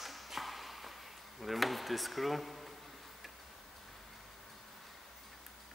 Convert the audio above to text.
Remove the screw.